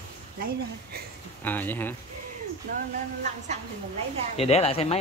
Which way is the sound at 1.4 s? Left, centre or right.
Centre.